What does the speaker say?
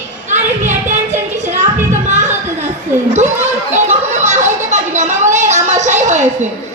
আরে মিয়া, টেনশন কিসের? আপনি তো মা হতে যাচ্ছেন। ধুর, এ কখনো মা হইতে পারবি না, আমার মনে হয় আমাশাই হয়েছে।